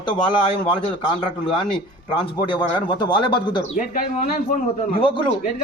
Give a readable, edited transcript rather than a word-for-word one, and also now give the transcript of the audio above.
మొత్తం వాళ్ళ ఆయం వాళ్ళ చేతులు, కాంట్రాక్టులు కానీ ట్రాన్స్పోర్ట్ ఎవరు కానీ మొత్తం వాళ్ళే బతుకుతారు. యువకులు.